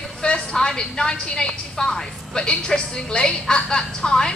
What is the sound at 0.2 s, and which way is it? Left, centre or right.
A woman's voice, centre.